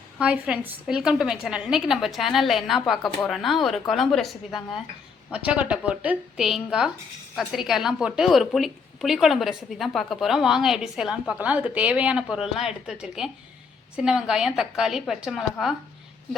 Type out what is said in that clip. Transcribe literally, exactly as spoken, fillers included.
Hi friends, welcome to my channel. இன்றைக்கி நம்ம சேனலில் என்ன பார்க்க போகிறோன்னா ஒரு குழம்பு ரெசிபி தாங்க. மொச்சக்கொட்டை போட்டு தேங்காய் கத்திரிக்காயெல்லாம் போட்டு ஒரு புளி புளிக்குழம்பு ரெசிபி தான் பார்க்க போகிறோம். வாங்க எப்படி செய்யலாம்னு பார்க்கலாம். அதுக்கு தேவையான பொருள்லாம் எடுத்து வச்சுருக்கேன். சின்ன வெங்காயம், தக்காளி, பச்சை மிளகா, இந்த.